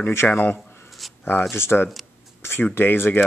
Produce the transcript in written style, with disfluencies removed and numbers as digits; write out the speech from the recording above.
New channel just a few days ago.